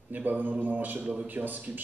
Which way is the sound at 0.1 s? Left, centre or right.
Right.